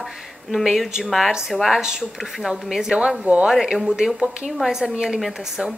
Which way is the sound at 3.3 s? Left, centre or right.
Right.